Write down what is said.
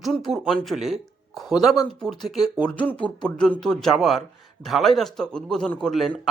অর্জুনপুর অঞ্চলে খোদাবন্দপুর থেকে অর্জুনপুর পর্যন্ত যাওয়ার ঢালাই রাস্তা উদ্বোধন করলেন।